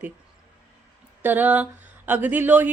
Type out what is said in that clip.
तर अगदी लो.